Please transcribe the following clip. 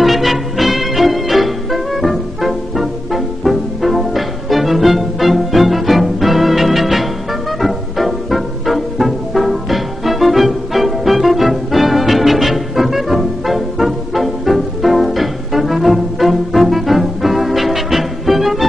(no speech)